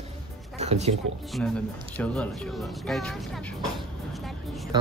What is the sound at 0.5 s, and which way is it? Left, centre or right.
Speech, right.